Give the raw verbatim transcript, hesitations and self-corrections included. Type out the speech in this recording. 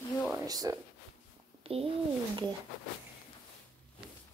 You are so big.